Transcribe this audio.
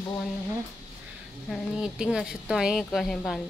Bone आहा आनी thing अशें तोयें कशें बांदलां.